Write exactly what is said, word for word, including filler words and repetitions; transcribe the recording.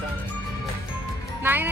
नाही.